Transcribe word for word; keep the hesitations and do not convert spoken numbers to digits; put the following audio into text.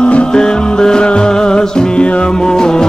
Entenderás mi amor.